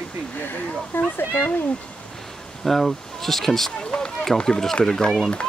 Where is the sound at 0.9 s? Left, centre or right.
Left.